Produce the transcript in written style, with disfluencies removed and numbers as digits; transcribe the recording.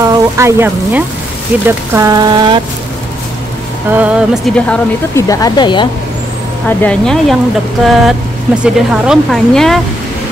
Ayamnya di dekat Masjidil Haram itu tidak ada ya. Adanya yang dekat Masjidil Haram hanya.